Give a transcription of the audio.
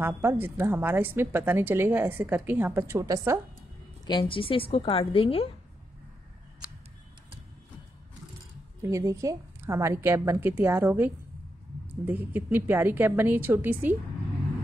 यहाँ पर जितना हमारा इसमें पता नहीं चलेगा, ऐसे करके यहाँ पर छोटा सा कैंची से इसको काट देंगे। तो ये देखिए हमारी कैप बनके तैयार हो गई। देखिए कितनी प्यारी कैप बनी है, छोटी सी।